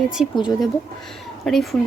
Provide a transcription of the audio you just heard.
নিয়েছি, পুজো দেবো। আর এই ফুল।